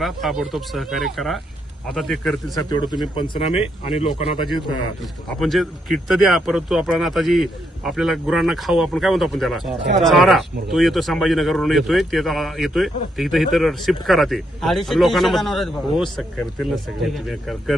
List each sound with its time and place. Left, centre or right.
0.0 s speech: centre
2.6 s speech: centre
4.1 s speech: centre